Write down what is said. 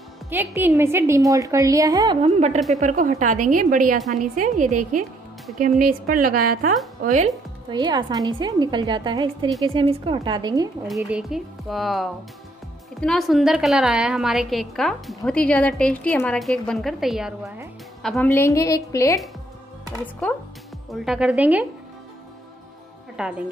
Cake tin में से demould कर लिया है। अब हम बटर पेपर को हटा देंगे बड़ी आसानी से। ये देखिए, क्योंकि हमने इस पर लगाया था ऑयल तो ये आसानी से निकल जाता है। इस तरीके से हम इसको हटा देंगे। और ये देखिए, वाह, कितना सुंदर कलर आया है हमारे केक का। बहुत ही ज़्यादा टेस्टी हमारा केक बनकर तैयार हुआ है। अब हम लेंगे एक प्लेट और इसको उल्टा कर देंगे, हटा देंगे।